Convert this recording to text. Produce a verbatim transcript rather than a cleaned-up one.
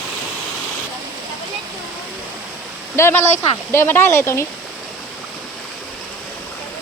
เดินมาเลยค่ะ เดินมาได้เลยตรงนี้